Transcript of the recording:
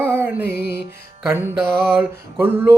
கண்டால் கொல்லோ.